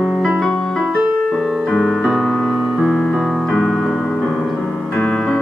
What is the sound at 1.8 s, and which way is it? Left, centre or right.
Music, centre.